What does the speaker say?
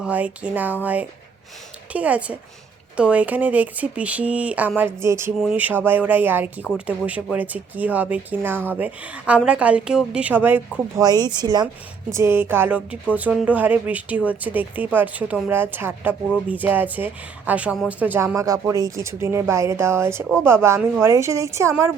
হয় কি না হয়, ঠিক আছে। তো এখানে দেখছি পিসি, আমার জেঠিমুনি সবাই ওরা ইয়ার্কি করতে বসে পড়েছে, কি হবে কি না হবে। আমরা কালকে অবধি সবাই খুব ভয়েই ছিলাম যে কাল অবধি প্রচণ্ড হারে বৃষ্টি হচ্ছে, দেখতেই পারছো তোমরা ছাদটা পুরো ভিজে আছে আর সমস্ত জামা কাপড় এই কিছুদিনের বাইরে দেওয়া হয়েছে। ও বাবা, আমি ঘরে এসে দেখছি আমার।